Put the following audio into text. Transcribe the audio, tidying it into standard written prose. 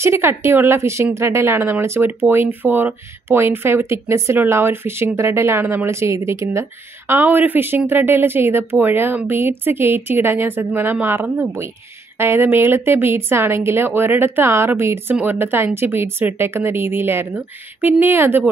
ഇച്ചിരി കട്ടിയുള്ള ഫിഷിംഗ് ത്രെഡിലാണ് നമ്മൾ ഒരു 0.4 0.5 തിക്നെസ്സിലുള്ള ആ ഒരു ഫിഷിംഗ് ത്രെഡിലാണ് നമ്മൾ ചെയ്തിരിക്കുന്നത്. ആ ഒരു ഫിഷിംഗ് ത്രെഡിൽ ചെയ്തപ്പോൾ ബീഡ്സ് കയറ്റിയിടാൻ ഞാൻ സത്യം പറഞ്ഞാൽ മറന്നുപോയി. അതായത് മേളത്തെ ബീഡ്സ് ആണെങ്കിൽ ഒരിടത്ത് 6 ബീഡ്സും ഒരിടത്ത് 5 ബീഡ്സും ഇട്ടേക്കുന്ന രീതിയിലായിരുന്നു. പിന്നെ അത്.